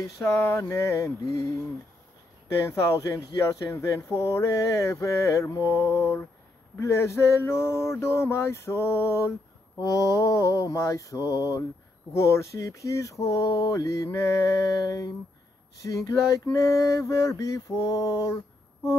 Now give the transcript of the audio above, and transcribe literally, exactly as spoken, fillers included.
Unending, ten thousand years and then forevermore. Bless the Lord, O my soul, O my soul, worship his holy name. Sing like never before.